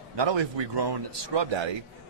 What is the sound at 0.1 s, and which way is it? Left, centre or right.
A man's voice, right.